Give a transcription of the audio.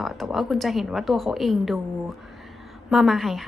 แต่ว่าคุณจะเห็นว่าตัวเขาเองดู มามาหาย